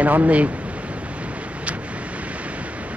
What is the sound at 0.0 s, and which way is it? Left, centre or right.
Speech, right.